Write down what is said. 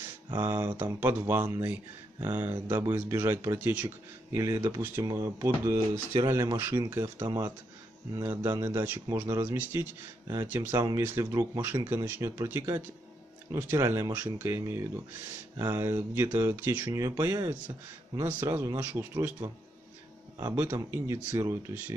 там под ванной, дабы избежать протечек, или, допустим, под стиральной машинкой автомат данный датчик можно разместить. Тем самым, если вдруг машинка начнет протекать, ну, стиральная машинка я имею в виду, где-то течь у нее появится, у нас сразу наше устройство об этом индицирует. То есть